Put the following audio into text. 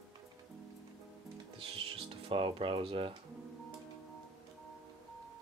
This is just a file browser.